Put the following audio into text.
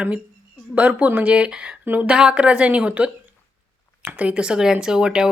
आम्ही भरपूर म्हणजे 9, 10, 11 जणी होतो. तर इथं सगळ्यांचं ओट्या.